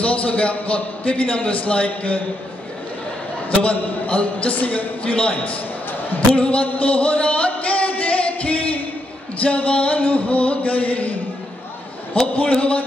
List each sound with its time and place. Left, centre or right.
0.0 s a man's voice: left
4.1 s a man's voice: left
5.0 s a man's voice: left
5.3 s a man's voice: left
6.3 s a man's voice: left
6.8 s music: left
9.4 s a man's voice: left
12.4 s a man's voice: left